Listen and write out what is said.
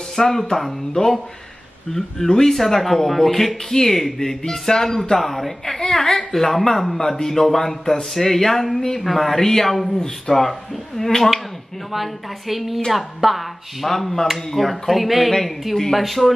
Salutando Luisa da Como, che chiede di salutare la mamma di 96 anni, Maria Augusta. 96.000 baci. Mamma mia, complimenti, un bacione.